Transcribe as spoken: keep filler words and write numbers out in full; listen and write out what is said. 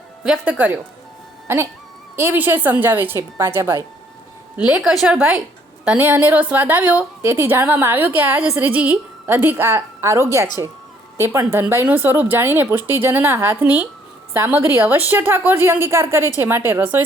વ્યક્ત કર્યો અને એ વિશે સમજાવે છે પાંચાભાઈ. લે કશળભાઈ, તને અનેરો સ્વાદ આવ્યો તેથી જાણવામાં આવ્યું કે આજ શ્રીજી અધિક આરોગ્યા છે. તે પણ ધનબાઈનું સ્વરૂપ જાણીને પુષ્ટિજનના હાથની સામગ્રી અવશ્ય ઠાકોરજી અંગીકાર કરે છે, માટે રસોઈ.